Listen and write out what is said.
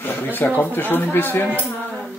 Lisa kommt ja schon ein bisschen.